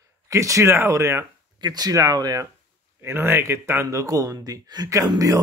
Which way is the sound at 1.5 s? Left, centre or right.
Right.